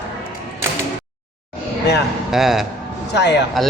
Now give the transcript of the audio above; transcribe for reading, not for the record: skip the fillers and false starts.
เนี่ย ใช่เหรอ